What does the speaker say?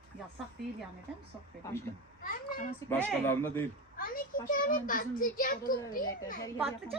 Yasak değil yani, değil mi sohbet? Başka. Başkalarında değil. Anne, iki tane patlıcan toplayayım mı? Patlıcan.